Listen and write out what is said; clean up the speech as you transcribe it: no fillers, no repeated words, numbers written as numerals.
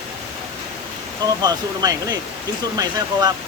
เพราะว่าพอสูตรใหม่ก็เลยจึงสูตรใหม่ซะเพราะว่า